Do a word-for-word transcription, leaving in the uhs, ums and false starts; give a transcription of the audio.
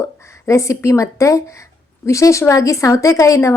Recipe ಮತ್ತು ವಿಶೇಷವಾಗಿ ಸೌತೆಕಾಯಿಯಿಂದ.